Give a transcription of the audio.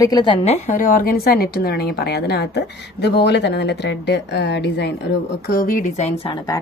തന്നെ ഒരു organza net എന്ന് വേണമെങ്കിൽ പറയാം. അതിനകത്ത് ഇതുപോലെ തന്നെ നല്ല ത്രെഡ് ഡിസൈൻ, ഒരു കേർവി ഡിസൈൻസ് ആണ്.